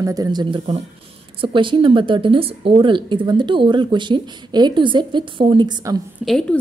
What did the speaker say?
பண்ண தெரிஞ்சிருந்திருக்கணும். So question number 13 is oral. இது வந்துட்டு oral question, A to Z with phonics. A to